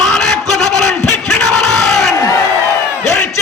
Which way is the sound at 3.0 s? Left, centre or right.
Left.